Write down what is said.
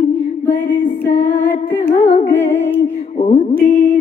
बरसात हो गई, ओ तेरे।